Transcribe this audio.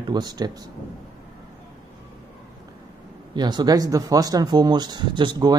Towards steps. Yeah, so guys, the first and foremost, just go.